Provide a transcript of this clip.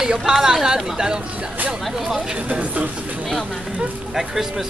有趴啦，他自己带东西的，让我来说话。没有吗？ At Christmas.